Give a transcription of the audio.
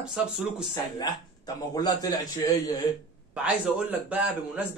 بسبب سلوكه السيء. طب ما كلها طلعت شقيه اهي. عايز أقول لك بقى بمناسبة.